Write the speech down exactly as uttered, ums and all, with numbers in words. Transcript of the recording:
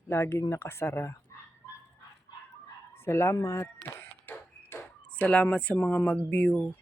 Laging nakasara. Salamat. Salamat sa mga mag-view.